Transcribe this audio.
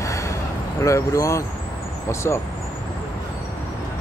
Hello everyone, what's up?